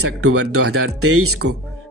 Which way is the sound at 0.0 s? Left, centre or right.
Right.